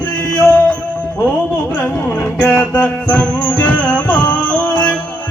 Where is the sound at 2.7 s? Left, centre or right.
Left.